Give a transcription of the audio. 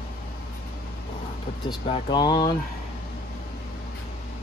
Put this back on.